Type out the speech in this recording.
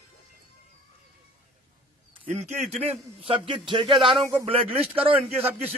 इनकी इतनी सबकी ठेकेदारों को ब्लैकलिस्ट करो, इनकी सबकी।